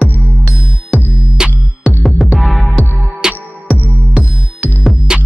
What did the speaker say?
(no speech)